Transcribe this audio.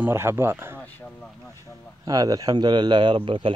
مرحبا. ما شاء الله ما شاء الله. هذا الحمد لله يا رب لك.